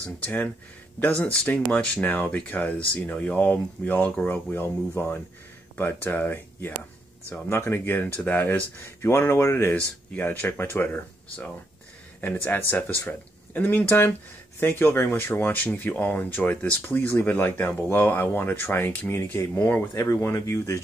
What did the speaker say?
2010. Doesn't sting much now because, you know, we all grow up, we all move on. But, yeah, so I'm not going to get into that. If you want to know what it is, you got to check my Twitter. So, and it's at Cephas Red. In the meantime, thank you all very much for watching. If you all enjoyed this, please leave a like down below. I want to try and communicate more with every one of you.